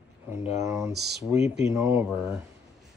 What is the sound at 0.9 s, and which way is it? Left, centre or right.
Speech, right.